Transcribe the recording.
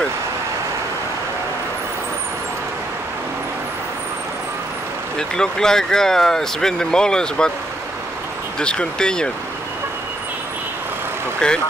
It looked like it's been demolished but discontinued. Okay.